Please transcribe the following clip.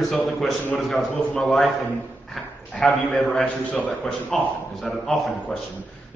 Yourself the question, what is God's will for my life? And have you ever asked yourself that question often? Is that an often question?